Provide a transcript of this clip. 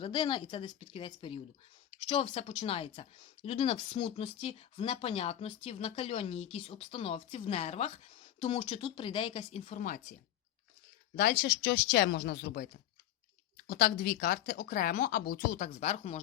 Середина, і це десь під кінець періоду. З чого все починається? Людина в смутності, в непонятності, в накальонній якійсь обстановці, в нервах, тому що тут прийде якась інформація. Далі, що ще можна зробити? Отак дві карти окремо, або цю отак зверху можна.